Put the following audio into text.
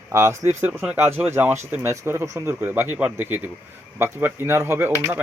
আর স্লিভসের পোর্শনে কাজ হবে জামার সাথে ম্যাচ করে খুব সুন্দর করে। বাকি পার্ট দেখিয়ে দিব। বাকি পার্ট ইনার হবে, ওড়না।